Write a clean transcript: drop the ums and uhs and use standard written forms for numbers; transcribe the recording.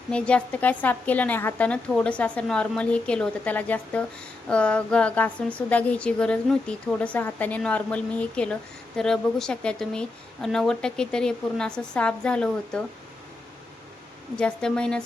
मी जास्त काय साफ केलं नाही, हातानं थोडंसं असं नॉर्मल हे केलं होतं. त्याला जास्त घासूनसुद्धा घ्यायची गरज नव्हती. थोडंसं हाताने नॉर्मल मी हे केलं. तर बघू शकता तुम्ही, 90% तरी हे पूर्ण असं साफ झालं होतं. जास्त मेहनत.